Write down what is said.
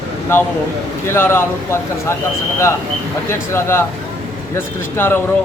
ನಾವು ಕೀಲಾರ ಹಾಲು ಉತ್ಪಾದಕರ ಸಹಕಾರ ಸಂಘದ ಅಧ್ಯಕ್ಷರಾದ ಎಸ್ ಕೃಷ್ಣರವರು.